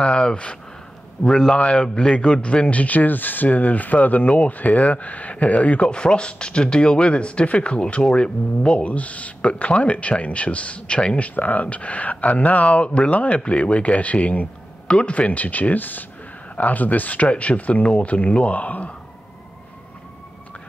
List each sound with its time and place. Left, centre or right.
0.0 s a man's voice: centre
14.9 s speech: left